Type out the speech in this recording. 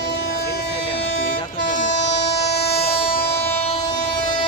(no speech)